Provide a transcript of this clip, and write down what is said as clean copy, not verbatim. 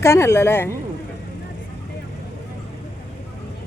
ക്കാനല്ലേ?